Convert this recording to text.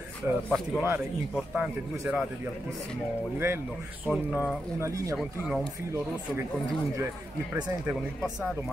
Particolare, importante, due serate di altissimo livello, con una linea continua, un filo rosso che congiunge il presente con il passato, ma